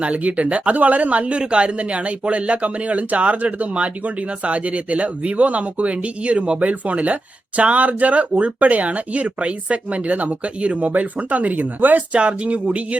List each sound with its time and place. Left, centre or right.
0.0 s speech: right
12.1 s speech: right